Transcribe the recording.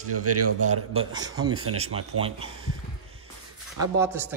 Do a video about it, but let me finish my point. I bought this thing.